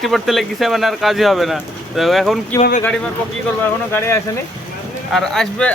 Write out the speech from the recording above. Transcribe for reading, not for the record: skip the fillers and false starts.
পড়তে লেগেছে, মানে আর কাজই হবে না। তো এখন কিভাবে গাড়ি মারবো, কী করবো, এখনও গাড়ি আসেনি। আর আসবে।